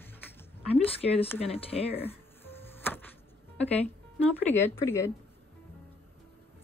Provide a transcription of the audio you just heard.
I'm just scared this is gonna tear. Okay, no, pretty good, pretty good.